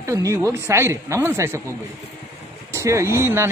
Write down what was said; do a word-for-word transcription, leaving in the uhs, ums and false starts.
ನೀವು ಹೋಗಿ ಸಾಯಿರಿ, ನಮ್ಮನ್ನು ಸಾಯ್ಸಕ್ಕೆ ಹೋಗ್ಬೇಡಿ. ಈ ನಾನು.